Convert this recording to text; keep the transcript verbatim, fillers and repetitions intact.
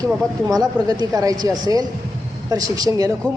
की बाबा तुम्हाला प्रगती करायची असेल तर शिक्षण घेणं खूप.